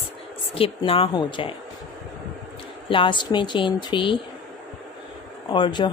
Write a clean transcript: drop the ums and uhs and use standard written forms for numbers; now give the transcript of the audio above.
Skip ना हो जाए। लास्ट में चेन 3 और जो।